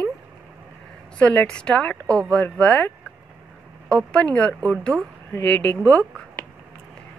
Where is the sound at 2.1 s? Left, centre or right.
Right.